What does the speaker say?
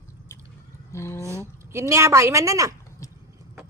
กินเนี่ยใบมันนั่นน่ะ